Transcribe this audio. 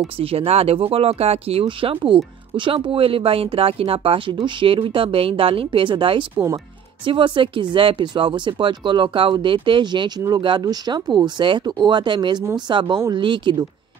Oxigenada, eu vou colocar aqui o shampoo. O shampoo ele vai entrar aqui na parte do cheiro e também da limpeza da espuma. Se você quiser, pessoal, você pode colocar o detergente no lugar do shampoo, certo? Ou até mesmo um sabão líquido.